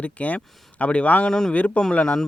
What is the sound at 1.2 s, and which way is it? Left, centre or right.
Speech, left.